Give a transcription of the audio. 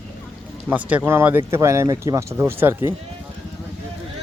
মাছটি এখন আমরা দেখতে পাই না, কি মাছটা ধরছে আর কি।